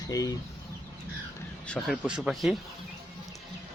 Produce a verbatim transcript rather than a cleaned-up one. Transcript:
এই শখের পশু পাখি।